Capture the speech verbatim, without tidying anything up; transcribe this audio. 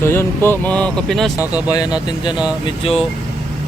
So yun po mga kapinas, mga kabayan natin dyan na medyo.